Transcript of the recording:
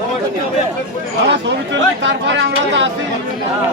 ছবি তুললি, তারপরে আমরা তো আছি।